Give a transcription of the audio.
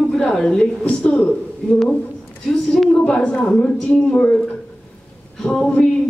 कुराहरूले कस्तो जिउसिरिङ्गो पार्छ हाम्रो team work, how we.